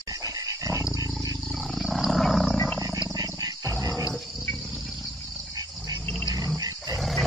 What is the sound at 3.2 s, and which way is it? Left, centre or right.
Wild animals, right.